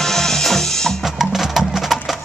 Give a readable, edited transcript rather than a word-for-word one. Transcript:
(no speech)